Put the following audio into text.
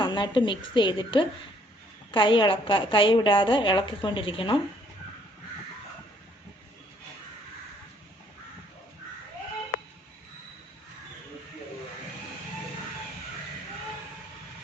നന്നായിട്ട് മിക്സ് ചെയ്തിട്ട് കൈ വിടാതെ ഇളക്കിക്കൊണ്ടിരിക്കണം.